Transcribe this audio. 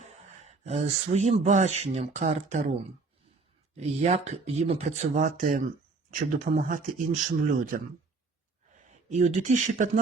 Своїм баченням карт Таро, як їм працювати, щоб допомагати іншим людям. І у 2015